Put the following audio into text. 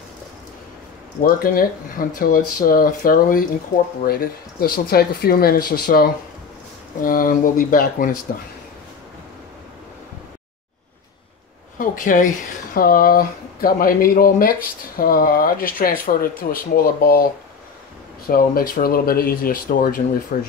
Working it until it's thoroughly incorporated. This will take a few minutes or so, and we'll be back when it's done. Okay, got my meat all mixed. I just transferred it to a smaller bowl, so it makes for a little bit easier storage and refrigeration.